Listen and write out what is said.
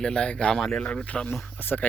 आलेला आहे, घाम आलेला आहे मित्रांनो. असं काही.